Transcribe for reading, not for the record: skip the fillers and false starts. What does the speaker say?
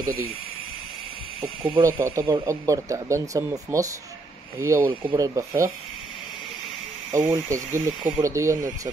دي. الكوبرا تعتبر أكبر تعبان سام في مصر، هي والكوبرا البخاخ. أول تسجيل للكوبرا دي.